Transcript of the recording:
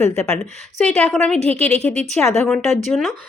ফেলতে পারেন। সো এটা এখন আমি ঢেকে রেখে দিচ্ছি আধা ঘন্টার জন্য।